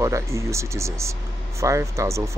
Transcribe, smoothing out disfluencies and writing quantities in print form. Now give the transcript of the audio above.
Other EU citizens. 5,400.